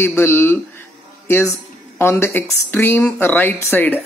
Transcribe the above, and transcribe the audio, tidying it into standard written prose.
Table is on the extreme right side.